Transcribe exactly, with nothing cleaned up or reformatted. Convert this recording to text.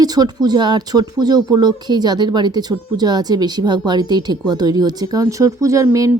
ছট পূজা, আর ছট পুজো উপলক্ষেই যাদের বাড়িতে ছট পূজা আছে বেশিরভাগ বাড়িতেই ঠেকুয়া তৈরি হচ্ছে, কারণ ছট পূজার মেন।